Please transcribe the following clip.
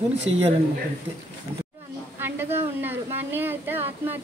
చెయ్యాలండి మాకు అంతే. అండగా ఉన్నారు. మా అన్నయ్య అయితే ఆత్మహత్య.